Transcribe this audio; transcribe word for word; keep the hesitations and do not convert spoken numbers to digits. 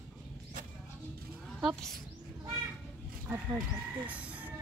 Oops. I forgot this.